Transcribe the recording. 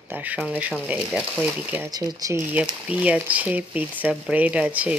তার সঙ্গে সঙ্গে এই দেখো এদিকে আছে হচ্ছে ইয়াপ্পি আছে, পিৎজা ব্রেড আছে।